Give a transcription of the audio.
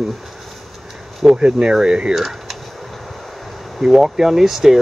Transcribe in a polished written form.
Little hidden area here. You walk down these stairs.